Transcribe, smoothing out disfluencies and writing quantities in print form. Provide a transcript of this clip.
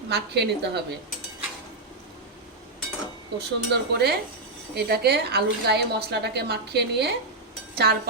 মাখিয়ে নিতে হবে। খুব সুন্দর করে এটাকে আলুর গায়ে মশলাটাকে মাখিয়ে নিয়ে চার।